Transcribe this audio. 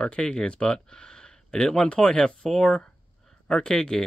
Arcade games, but I did at one point have 4 arcade games.